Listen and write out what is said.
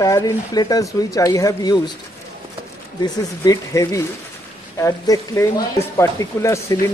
Tire inflators which I have used, this is bit heavy. At they claim this particular cylinder.